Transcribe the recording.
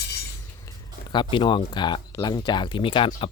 ครับพี่น้องกะหลังจากที่มีการอัป